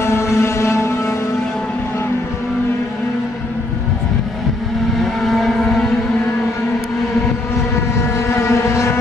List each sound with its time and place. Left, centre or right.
0.0 s a sound: left
5.3 s vehicle: centre
8.3 s vehicle: left